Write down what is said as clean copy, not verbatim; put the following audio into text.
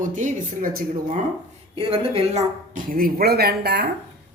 ஊற்றி விசில் வச்சுக்கிடுவோம். இது வந்து வெல்லம், இது இவ்வளோ வேண்டாம்.